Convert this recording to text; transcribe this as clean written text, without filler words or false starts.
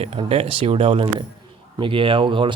అంటే శివుడు ఆవులండి. మీకు ఏ ఆవు కావాలో.